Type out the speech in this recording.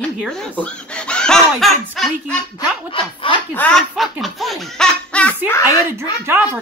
You hear this? Oh, I said squeaky. God, what the fuck is so fucking funny? I had a job for.